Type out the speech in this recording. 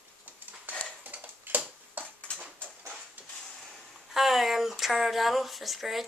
Hi, I'm Carter O'Donnell, fifth grade.